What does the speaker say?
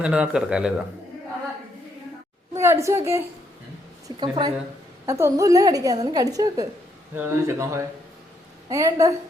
നമുക്ക് ഇറക്കാല്ലേ ഇത്? ഒന്ന് കടിച്ചു നോക്കേ, ചിക്കൻ ഫ്രൈ. അതൊന്നുമില്ല കടിക്കാൻ, എന്നാലും കടിച്ചു നോക്ക്. Chicken fry. എങ്ങനെയുണ്ട്?